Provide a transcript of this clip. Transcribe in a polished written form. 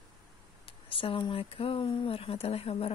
Assalamualaikum warahmatullahi wabarakatuh.